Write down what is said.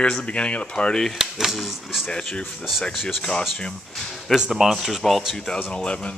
Here's the beginning of the party. This is the statue for the sexiest costume. This is the Monster's Ball 2011.